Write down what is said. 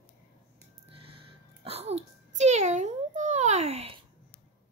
Oh, dear Lord.